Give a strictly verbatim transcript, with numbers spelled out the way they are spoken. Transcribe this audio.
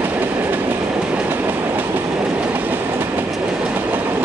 (no speech)